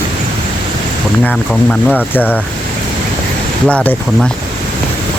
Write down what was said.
ผลงานของมันว่าจะ ล่าได้ผลไหม